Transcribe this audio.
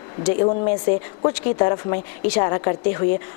उनमें से कुछ की तरफ मैं इशारा करते हुए।